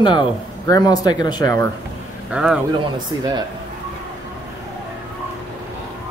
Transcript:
No, Grandma's taking a shower. Oh, we don't want to see that.